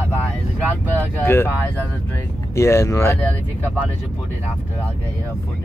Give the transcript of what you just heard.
That is a grand burger, fries and a drink. Yeah, and like. And then if you can manage a pudding after, I'll get you a pudding.